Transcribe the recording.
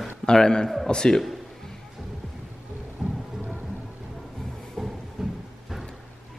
All right, man. I'll see you.